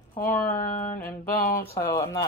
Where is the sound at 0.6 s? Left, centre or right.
Left.